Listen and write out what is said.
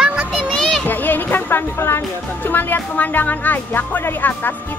Banget ini. Ya iya, ini kan pelan-pelan. Cuma lihat pemandangan aja kok dari atas kita.